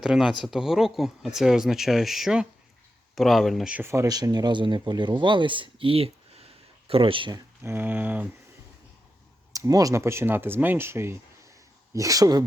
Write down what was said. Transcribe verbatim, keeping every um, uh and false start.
тринадцятого року, а це означає, що? Правильно, що фари ще ні разу не полірувались і, коротше, е- можна починати з меншої. Якщо ви